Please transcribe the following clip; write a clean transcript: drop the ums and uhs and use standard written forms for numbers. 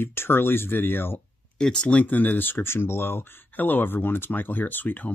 Turley's video. It's linked in the description below. Hello everyone, it's Michael here at Sweet Home.